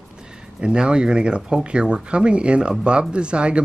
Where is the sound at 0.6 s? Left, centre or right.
Centre.